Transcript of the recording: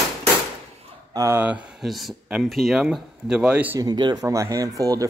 His MPM device, you can get it from a handful of